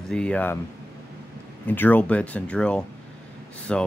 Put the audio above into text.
The drill bits and drill. So.